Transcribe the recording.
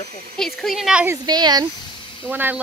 He's cleaning out his van, the one I love.